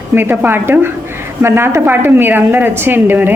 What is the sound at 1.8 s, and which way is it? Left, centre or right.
A woman's voice, right.